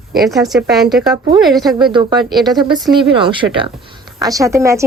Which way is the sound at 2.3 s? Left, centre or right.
Centre.